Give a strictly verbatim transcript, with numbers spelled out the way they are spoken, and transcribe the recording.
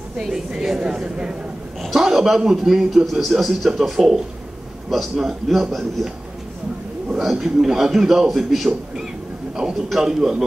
Turn your Bible with me to Ecclesiastes chapter four, verse nine. Do you have Bible here? All right, I'll give you one. I'll give you that of a bishop. I want to carry you along.